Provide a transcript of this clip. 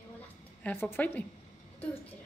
Jó lett. El fog fogyni? Tutira.